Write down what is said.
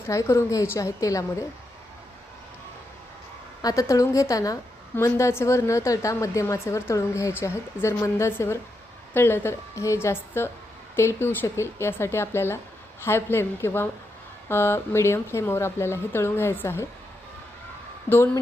Fry करून घ्यायचे आहेत तेलामध्ये. आता तळून घेताना मंद आचेवर न तळता मध्यम आचेवर तळून घ्यायचे आहेत. जर मंद आचेवर तळलं तर हे जास्त तेल पिऊ शकेल, यासाठी आपल्याला हाय फ्लेम किंवा मीडियम फ्लेमवर आपल्याला हे तळून घ्यायचं आहे. 2.